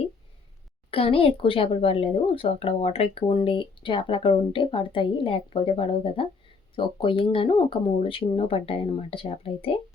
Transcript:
కానీ ఎక్కువ చేపలు పడలేదు. సో అక్కడ వాటర్ ఎక్కువ ఉండి చేపలు అక్కడ ఉంటే పడతాయి, లేకపోతే పడవు కదా. సో కొయ్యంగాను ఒక 3 చిన్నవి పడ్డాయి అనమాట చేపలు అయితే.